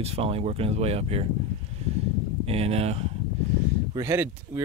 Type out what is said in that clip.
Finally working his way up here, and we're headed.